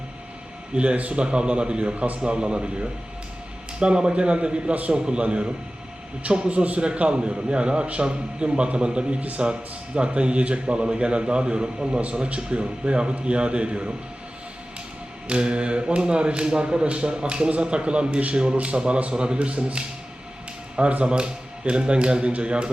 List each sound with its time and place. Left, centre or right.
0.7 s a man's voice: right
15.3 s a man's voice: right